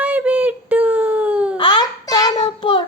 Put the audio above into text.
ಬಿಟ್ಟು. ಅತ್ತನು.